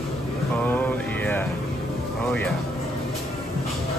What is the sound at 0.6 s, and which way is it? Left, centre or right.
Mantra, centre.